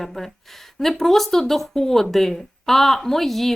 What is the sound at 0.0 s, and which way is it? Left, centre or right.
Speech, centre.